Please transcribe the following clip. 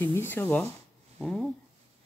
Ça va. Hein.